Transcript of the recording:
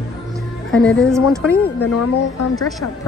And it is $128, the normal dress shop